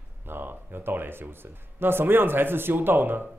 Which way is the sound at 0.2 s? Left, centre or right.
Right.